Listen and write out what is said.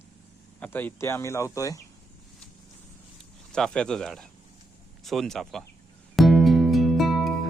आता इथे आम्ही लावतोय चाफ्याचं झाड, सोनचाफा.